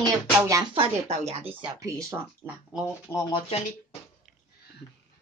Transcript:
豆芽發了豆芽的時候，譬如說嗱，我將啲。